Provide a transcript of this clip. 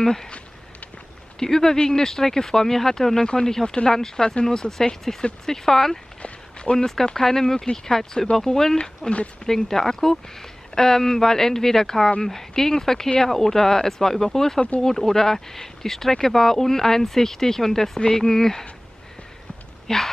Die überwiegende Strecke vor mir hatte und dann konnte ich auf der Landstraße nur so 60, 70 fahren und es gab keine Möglichkeit zu überholen und jetzt blinkt der Akku, weil entweder kam Gegenverkehr oder es war Überholverbot oder die Strecke war uneinsichtig und deswegen, ja,